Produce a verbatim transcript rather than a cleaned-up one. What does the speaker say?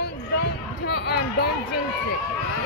Don't, don't, um, don't jinx it.